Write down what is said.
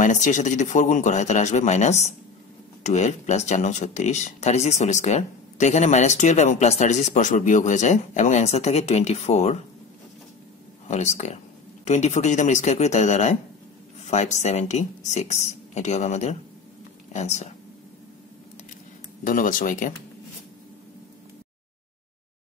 -3 এর সাথে যদি 4 গুণ করা হয় তাহলে আসবে -12 প্লাস 4 নং 36, 36 হোল স্কোয়ার। তো এখানে -12 এবং প্লাস 36 পরস্পর বিয়োগ হয়ে যায় এবং অ্যান্সার থাকে 24 হোল স্কোয়ার। 24কে যদি আমরা স্কোয়ার করি তাহলে দাঁড়ায় 576। এটি হবে আমাদের অ্যান্সার। ধন্যবাদ সবাইকে।